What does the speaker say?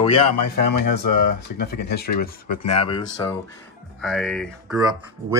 Oh yeah, my family has a significant history with Naboo, so I grew up